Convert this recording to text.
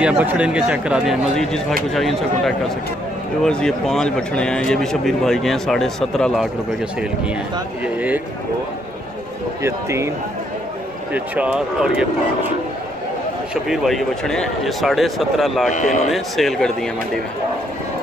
ये बछड़े इनके चेक करा दिए हैं, मज़ीद जिस भाई को चाहिए इनसे कॉन्टैक्ट कर सकते हैं। व्यूअर्स ये 5 बछड़े हैं, ये भी शब्बीर भाई के हैं, 17.5 लाख रुपए के सेल किए हैं। ये 1, 2, ये 3, ये 4 और ये 5 शब्बीर भाई के बछड़े हैं। ये 17.5 लाख के इन्होंने सेल कर दिए हैं मंडी में।